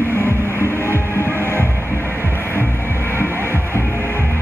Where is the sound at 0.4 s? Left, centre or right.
Left.